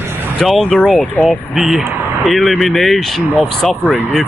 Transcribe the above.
Down the road of the elimination of suffering, if